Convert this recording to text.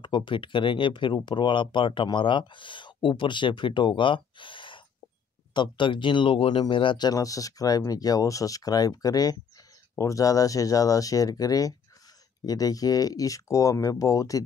को फिट करेंगे, फिर ऊपर वाला पार्ट हमारा ऊपर से फिट होगा। तब तक जिन लोगों ने मेरा चैनल सब्सक्राइब नहीं किया वो सब्सक्राइब करें और ज़्यादा से ज़्यादा शेयर करें। ये देखिए, इसको हमें बहुत ही।